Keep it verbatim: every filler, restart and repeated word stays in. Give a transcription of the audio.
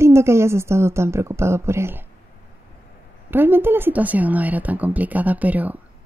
Lindo que hayas estado tan preocupado por él. Realmente la situación no era tan complicada, pero